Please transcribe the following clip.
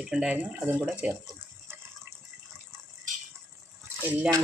വെച്ചിട്ടുണ്ടായിരുന്നു, അതും കൂടെ ചേർത്തു. എല്ലാം.